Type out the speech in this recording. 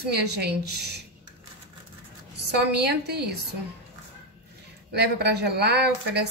Minha gente. Somente isso. Leva pra gelar, oferece.